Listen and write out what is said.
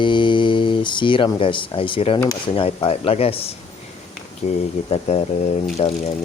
Siram guys. Air siram ni maksudnya air pipe lah guys. Okey, kita akan rendam yang ni.